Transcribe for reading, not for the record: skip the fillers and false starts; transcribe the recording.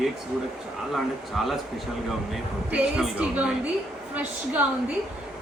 Cakes కూడా చాలా అంటే చాలా స్పెషల్ గా ఉన్నాయి, ప్రొఫెషనల్ గా ఉన్నాయి. టేస్టీగా ఉంది, ఫ్రెష్గా ఉంది.